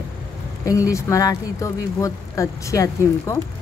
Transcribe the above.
English Marathi तो भी बहुत अच्छी आती है उनको।